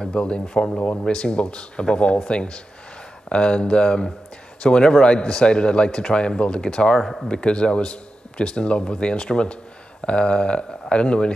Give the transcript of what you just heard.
Building Formula One racing boats above all things. And so whenever I decided I'd like to try and build a guitar, because I was just in love with the instrument, I didn't know.